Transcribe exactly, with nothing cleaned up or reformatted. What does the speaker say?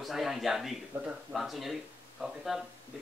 Usaha yang jadi gitu. Betul, betul. Langsung jadi kalau kita.